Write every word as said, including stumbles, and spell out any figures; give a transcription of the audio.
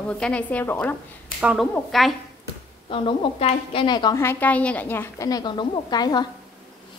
Người, cây này sale rổ lắm. Còn đúng một cây. Còn đúng một cây. Cây này còn hai cây nha cả nhà. Cây này còn đúng một cây thôi.